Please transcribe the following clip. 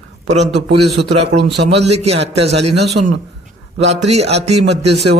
परंतु पोलीस सूत्राकडून समजले की हत्या झाली नसून रात्री अति मद्यसेवन.